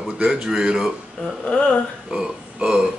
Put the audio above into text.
With that dread up.